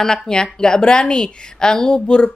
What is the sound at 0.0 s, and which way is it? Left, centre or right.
A woman's voice, centre.